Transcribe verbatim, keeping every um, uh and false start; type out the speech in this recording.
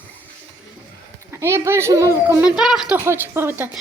І пишемо в коментарях, хто хоче привітати.